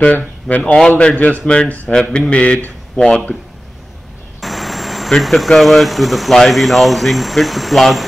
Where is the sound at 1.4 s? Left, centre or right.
Centre.